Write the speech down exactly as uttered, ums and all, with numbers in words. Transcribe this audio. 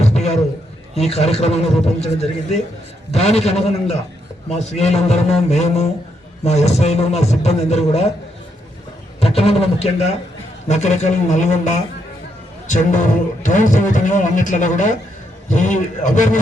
SP గారు ఈ కార్యక్రమాన్ని రూపొందించడం జరిగింది. దానికి అనుగుణంగా మా సిఐలందరము, మేము, మా ఎస్ఐలు, మా సిబ్బంది అందరూ కూడా పట్టణంలో ముఖ్యంగా నకిరేకల్, నల్గొండ, చండూరు టౌన్స్ ఏవైతున్నాయో అన్నిట్లలో కూడా ఈ అవేర్నెస్.